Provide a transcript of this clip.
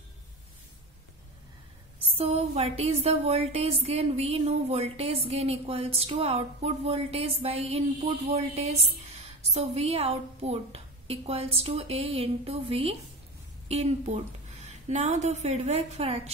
So what is the voltage gain? We know voltage gain equals to output voltage by input voltage. So V output equals to A into V input. Now the feedback fraction.